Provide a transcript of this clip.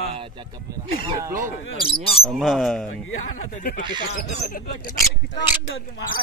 Cakep merah. Goblok tadinya. Aman. Bagian atau dipaksa. Kita kemarin.